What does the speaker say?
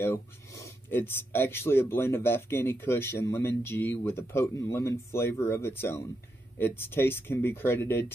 It's actually a blend of Afghani Kush and Lemon G with a potent lemon flavor of its own. Its taste can be credited